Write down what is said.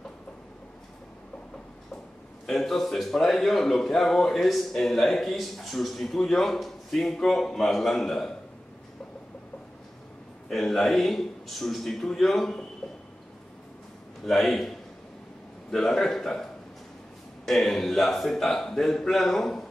Entonces, para ello lo que hago es en la x sustituyo 5 más lambda. En la y sustituyo la y de la recta. En la z del plano